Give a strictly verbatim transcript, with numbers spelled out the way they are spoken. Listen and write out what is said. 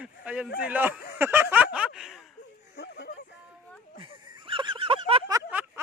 Ayan sila.